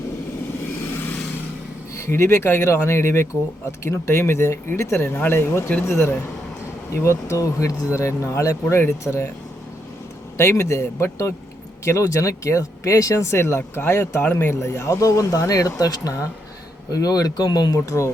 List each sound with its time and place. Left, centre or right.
2.0 s speech: left
10.3 s speech: left